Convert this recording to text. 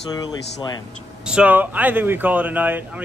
Absolutely slammed. So I think we call it a night. I'm gonna